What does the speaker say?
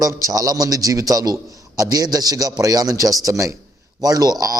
చాలామంది జీవితాలు అదే దశగా ప్రయాణం చేస్తున్నాయి. వాళ్ళు ఆ